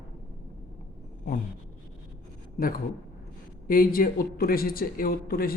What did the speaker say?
1। দেখো, এই যে উত্তর এসেছে, এ উত্তর।